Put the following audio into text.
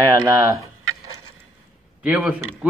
And give us some good.